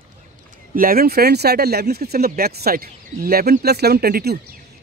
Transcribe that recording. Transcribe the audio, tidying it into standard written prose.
11 front side है, 11 इसके same the back side. 11 plus 11 22।